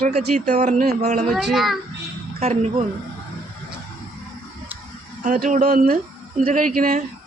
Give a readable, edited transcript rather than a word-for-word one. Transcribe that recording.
ഒക്കെ ചീത്ത പറഞ്ഞ് ബഹളം വെച്ച് കരഞ്ഞു പോന്നു. എന്നിട്ട് ഇവിടെ വന്ന് എന്നിട്ട് കഴിക്കണേ.